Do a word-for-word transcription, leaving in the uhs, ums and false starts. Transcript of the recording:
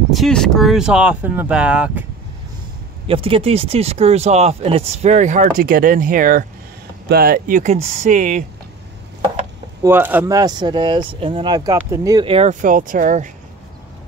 Two screws off in the back. You have to get these two screws off, and it's very hard to get in here, but you can see what a mess it is. And then I've got the new air filter.